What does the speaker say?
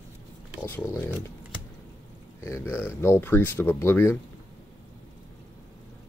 Also a land. And Nullpriest of Oblivion.